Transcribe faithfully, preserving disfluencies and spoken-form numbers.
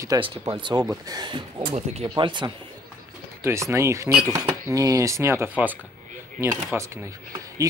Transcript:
Китайские пальцы, оба, оба такие пальца. То есть на них нету, не снята фаска, нету фаски на них. Их.